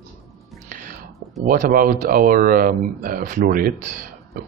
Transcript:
What about our flow rate?